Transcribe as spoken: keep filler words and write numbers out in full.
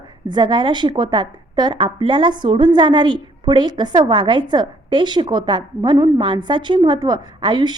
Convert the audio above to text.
जगायला शिकवतात, तर आपल्याला सोडून जाणारी पुढे कसं वागायचं ते शिकवतात. म्हणून माणसाचे महत्त्व आयुष्य.